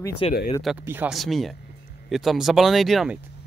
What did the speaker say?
Víc jede, jede to jak píchá svině. Je tam zabalený dynamit.